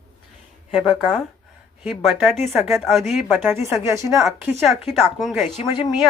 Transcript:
हे बघा, ही बटाटी सगळ्यात आधी बटाटी सगळी अशी ना अख्खीच्या अख्खी टाकून घ्यायची. म्हणजे मी.